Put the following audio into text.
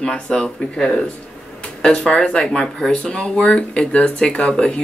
Myself, because as far as like my personal work, it does take up a huge